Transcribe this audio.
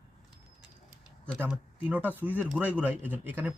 যাতে আমার তিনোটা সুইচের গোড়ায় গোড়ায়, এই জন্য এখানে।